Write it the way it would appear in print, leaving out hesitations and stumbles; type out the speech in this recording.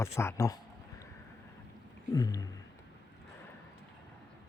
วัติศาสตร์เนาะ